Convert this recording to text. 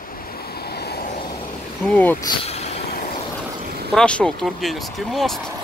Вот. Прошел Тургеневский мост.